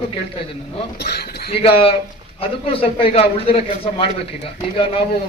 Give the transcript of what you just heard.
ಕೇಳ್ತಾ ಇದ್ದೀನಿ ನಾನು. ಈಗ ಅದಕ್ಕೂ ಸ್ವಲ್ಪ ಈಗ ಉಳಿದಿರೋ ಕೆಲಸ ಮಾಡ್ಬೇಕೀಗ. ಈಗ ನಾವು.